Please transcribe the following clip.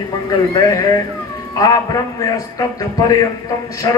मंगलमय है। आ ब्रह्म स्तब्ध पर्यंतम।